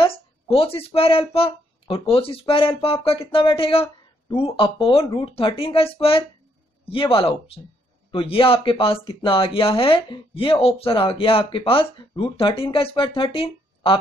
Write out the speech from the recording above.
Cos square alpha, और cos square alpha आपका कितना बैठेगा 2 अपॉन √13 का स्क्वायर, ये वाला ऑप्शन। तो ये आपके पास कितना आ गया है, ये ऑप्शन आ गया आपके पास √13 का स्क्वायर 13। आप।